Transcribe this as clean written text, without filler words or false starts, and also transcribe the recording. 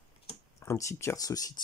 Un petit Card Society.